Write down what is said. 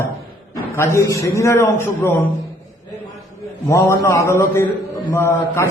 কাজে এই সেমিনারে অংশগ্রহণ মহামান্য আদালতের কাছে।